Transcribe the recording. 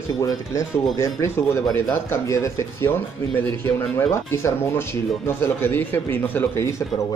Hubo gameplays, hubo de variedad, cambié de sección y me dirigí a una nueva y se armó uno chilo. No sé lo que dije y no sé lo que hice, pero bueno.